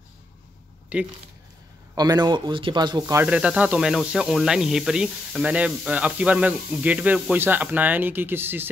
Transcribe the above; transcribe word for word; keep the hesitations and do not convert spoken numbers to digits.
ठीक। और मैंने उसके पास वो कार्ड रहता था, तो मैंने उससे ऑनलाइन यहीं पर ही मैंने अब की बार मैं गेटवे कोई सा अपनाया नहीं कि किस चीज़ से।